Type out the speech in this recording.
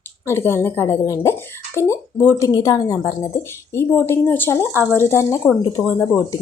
എടുക്കാനുള്ള കടകളുണ്ട്. പിന്നെ ബോട്ടിങ്, ഇതാണ് ഞാൻ പറഞ്ഞത്. ഈ ബോട്ടിംഗ് എന്ന് വെച്ചാൽ അവർ തന്നെ കൊണ്ടുപോകുന്ന ബോട്ടിംഗ്.